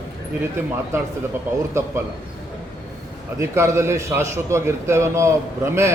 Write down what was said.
ಈ ರೀತಿ ಮಾತನಾಡಿಸ್ತಿದೆ. ಪಾಪ ಅವ್ರು ತಪ್ಪಲ್ಲ. ಅಧಿಕಾರದಲ್ಲಿ ಶಾಶ್ವತವಾಗಿ ಇರ್ತೇವೆ ಅನ್ನೋ ಭ್ರಮೆ.